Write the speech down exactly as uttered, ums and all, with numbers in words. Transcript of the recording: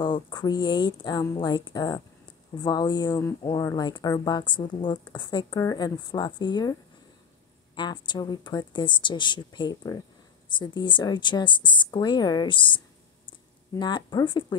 Create um, like a volume, or like our box would look thicker and fluffier after we put this tissue paper. So these are just squares, not perfectly.